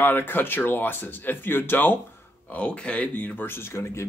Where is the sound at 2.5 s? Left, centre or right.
Centre; by 4.1 s left.